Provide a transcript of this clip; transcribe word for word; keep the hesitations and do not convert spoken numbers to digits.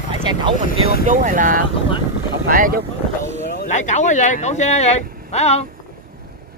Phải xe cẩu mình kêu không chú hay là không phải? Không phải chú. Lại cẩu cái gì? Cẩu xe gì? Phải không?